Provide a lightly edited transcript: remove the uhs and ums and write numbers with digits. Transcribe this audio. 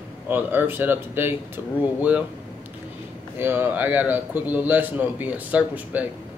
On the earth set up today to rule well. And I got a quick little lesson on being circumspect.